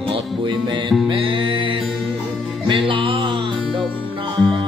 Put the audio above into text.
Ngọt bùi men men men lá nồng.